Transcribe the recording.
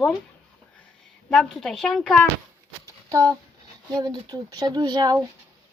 Dam tutaj sianka. To nie będę tu przedłużał.